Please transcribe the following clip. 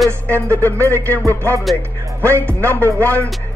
In the Dominican Republic, ranked number 1.